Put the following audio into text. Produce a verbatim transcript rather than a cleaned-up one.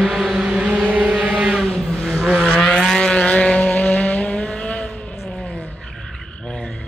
(no speech)